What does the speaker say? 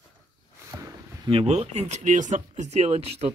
Мне было интересно сделать что-то.